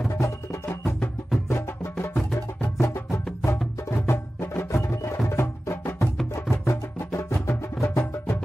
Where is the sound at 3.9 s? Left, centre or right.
Left.